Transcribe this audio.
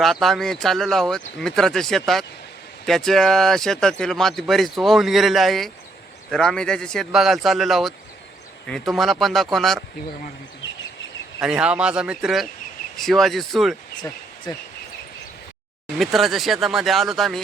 आता आम्ही चाललेलो आहोत मित्राच्या शेतात. त्याच्या शेतातील माती बरीच वाहून गेलेली आहे, तर आम्ही त्याचे शेत बघायला चाललेलो आहोत आणि तुम्हाला पण दाखवणार. आणि हा माझा मित्र शिवाजी सुळ. चल चल. मित्राच्या शेतामध्ये आलोत आम्ही.